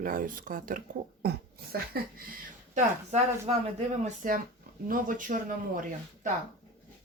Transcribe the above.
Скатерку. О, все. Так, зараз з вами дивимося Новочорномор'я. Так.